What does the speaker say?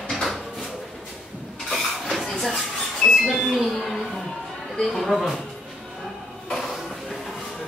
Eessa.